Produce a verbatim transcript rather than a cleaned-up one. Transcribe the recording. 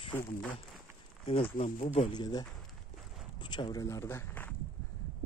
Şu anda en azından bu bölgede, bu çevrelerde.